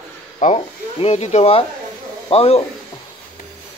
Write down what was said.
Vamos, un minutito más. Vamos, amigo.